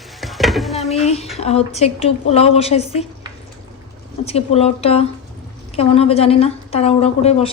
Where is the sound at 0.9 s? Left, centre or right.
Centre.